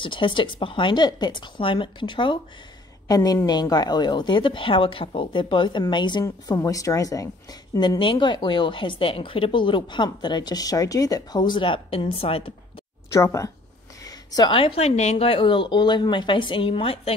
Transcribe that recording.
Statistics behind it, that's climate control, and then Nangai oil. They're the power couple. They're both amazing for moisturizing. And the Nangai oil has that incredible little pump that I just showed you that pulls it up inside the dropper. So I apply Nangai oil all over my face, and you might think,